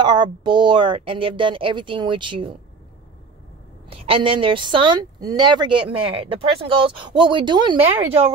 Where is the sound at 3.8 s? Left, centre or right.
Right.